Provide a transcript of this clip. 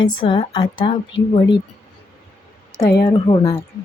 आता आपली वडी तयार होणार.